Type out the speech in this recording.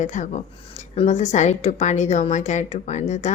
থাকো। বলতেছে আর একটু পানি দাও আমাকে, আর একটু পানি দাও।